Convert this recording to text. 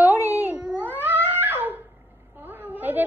Bố đi. Đây đây.